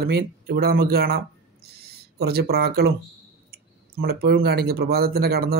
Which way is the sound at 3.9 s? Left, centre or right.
Right.